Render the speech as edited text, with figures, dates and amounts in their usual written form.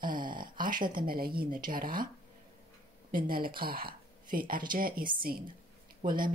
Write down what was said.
10 ملايين جرعة من اللقاح في أرجاء الصين، ولم.